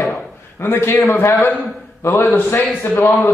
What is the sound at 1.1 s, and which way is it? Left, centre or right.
Speech, left.